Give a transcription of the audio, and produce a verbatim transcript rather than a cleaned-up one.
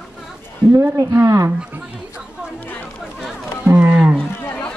เลือกเลยค่ะ อ่า